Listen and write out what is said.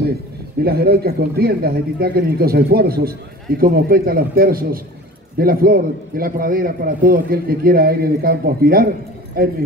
De las heroicas contiendas de titánicos esfuerzos y como pétalos tersos de la flor de la pradera para todo aquel que quiera aire de campo aspirar.